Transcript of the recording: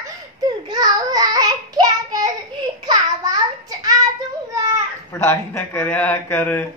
तू घबरा क्या कर, खावा आ दूंगा। पढ़ाई ना करया कर।